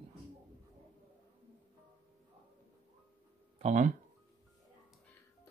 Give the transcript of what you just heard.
Tamam.